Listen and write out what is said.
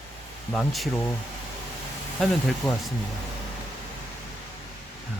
망치로 하면 될 것 같습니다.